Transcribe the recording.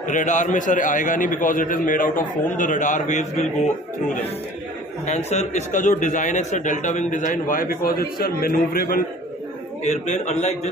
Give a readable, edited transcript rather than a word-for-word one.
Radar में sir आएगा नहीं because it is made out of foam, the radar waves will go through them. And sir, इसका जो design है sir, delta wing design, why? Because it's a manoeuvrable airplane, unlike this.